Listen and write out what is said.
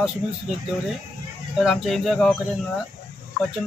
सुनील सुरेश देवरे. तर आमच्या इंदिरा गावाकडे ना प्रचंड.